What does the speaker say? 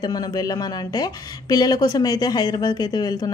మన బెల్లం అని అంటే పిల్లల కోసం అయితే హైదరాబాద్కి అయితే వెళ్తున్నాం.